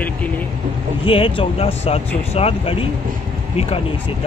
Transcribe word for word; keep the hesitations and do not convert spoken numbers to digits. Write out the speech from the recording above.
के लिए। ये है चौदह सात सौ सात गाड़ी बीकानेर से।